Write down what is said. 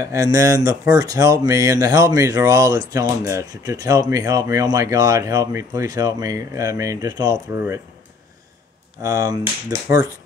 And then the first help me, and the help me's are all that's on this. It's just help me, help me, oh my God, help me, please help me. I mean, just all through it. The first